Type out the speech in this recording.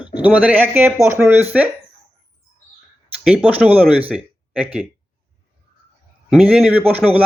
তোমাদের একে প্রশ্ন রয়েছে, এই প্রশ্নগুলো রয়েছে একে, মিলিয়ে নিবে প্রশ্নগুলো।